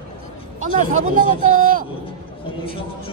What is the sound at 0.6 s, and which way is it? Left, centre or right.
Speech, right.